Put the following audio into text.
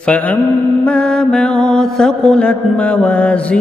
فأما من ثقلت موازينه.